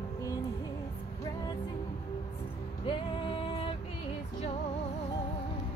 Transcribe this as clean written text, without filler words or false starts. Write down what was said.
In His presence there is joy.